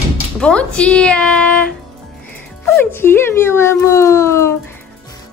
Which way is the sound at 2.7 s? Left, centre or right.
Centre.